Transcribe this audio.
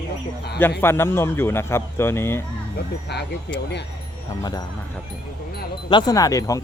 ยังฟันน้ำนมอยู่นะครับ ตัวนี้ รถสุขาเขียวๆเนี่ย ธรรมดามากครับ อยู่ตรงหน้ารถ ลักษณะเด่นของ